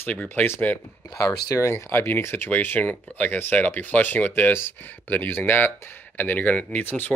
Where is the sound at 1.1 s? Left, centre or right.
Left.